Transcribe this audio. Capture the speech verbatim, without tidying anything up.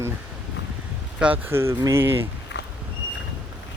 ก็คือมี